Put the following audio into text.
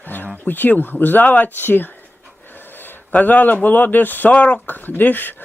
У тім, у Завадці. Казали, було десь 40, десь.